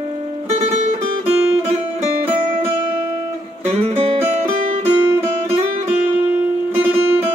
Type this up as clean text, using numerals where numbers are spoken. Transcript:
(no speech)